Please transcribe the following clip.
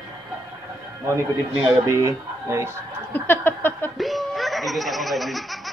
Mao ni good evening gabi, guys. Hindi ako kay.